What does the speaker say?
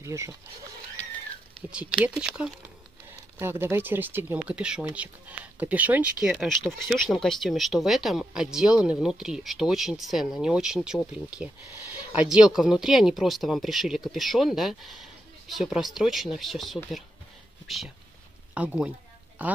Вижу. Этикеточка. Так, давайте расстегнем капюшончик. Капюшончики, что в Ксюшином костюме, что в этом, отделаны внутри, что очень ценно. Они очень тепленькие. Отделка внутри, они просто вам пришили капюшон, да. Все прострочено, все супер. Вообще, огонь.